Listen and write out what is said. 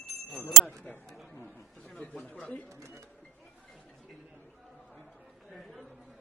ಹಾಕ್ತಾರೆ.